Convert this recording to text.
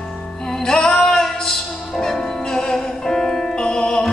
And I surrender all.